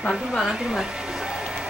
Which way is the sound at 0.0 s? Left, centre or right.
Centre.